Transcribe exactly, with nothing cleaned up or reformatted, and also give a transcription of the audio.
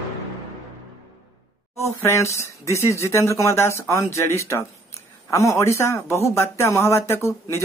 Friends, this is Jitendra Kumar Das on J D Stock. ଆମ ଓଡ଼ିଶା ବହୁ ବାତ୍ୟା ମହାବାତ୍ୟାକୁ ନିଜ।